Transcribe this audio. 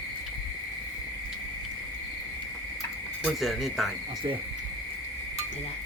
วุ้นเส้นอันนี้ตาย เอาเสีย นี่นะ